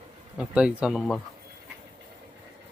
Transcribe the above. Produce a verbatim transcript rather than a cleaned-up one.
आता हिचा नंबर.